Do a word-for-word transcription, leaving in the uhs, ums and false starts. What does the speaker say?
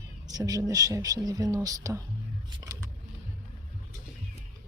Це вже дешевше, дев'яносто.